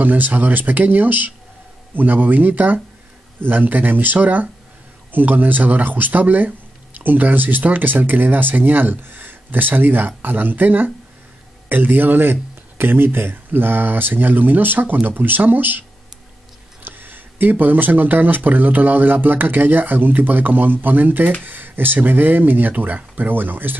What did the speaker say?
Condensadores pequeños, una bobinita, la antena emisora, un condensador ajustable, un transistor que es el que le da señal de salida a la antena, el diodo LED que emite la señal luminosa cuando pulsamos, y podemos encontrarnos por el otro lado de la placa que haya algún tipo de componente SMD miniatura, pero bueno, este